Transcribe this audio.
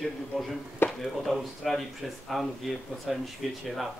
Bożym od Australii przez Anglię po całym świecie lata.